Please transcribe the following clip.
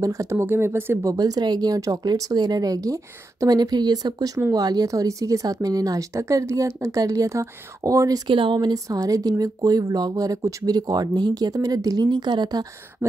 ख़त्म हो गया, मेरे पास सिर्फ बबल्स रह गए हैं और चॉकलेट्स वगैरह रह गई हैं। तो मैंने फिर ये सब कुछ मंगवा लिया था और इसी के साथ मैंने नाश्ता कर लिया था। और इसके अलावा मैंने सारे दिन में कोई व्लॉग वगैरह कुछ भी रिकॉर्ड नहीं किया था, मेरा दिल ही नहीं कर रहा था।